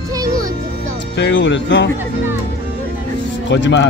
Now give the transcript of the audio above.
최고 그랬어. 최고 그랬어? 거짓말.